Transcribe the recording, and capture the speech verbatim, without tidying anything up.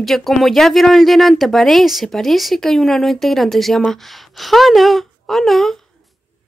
Ya, como ya vieron el delante, parece, parece que hay una nueva integrante que se llama Hannah, Hannah.